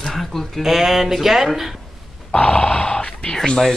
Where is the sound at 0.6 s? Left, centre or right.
Centre.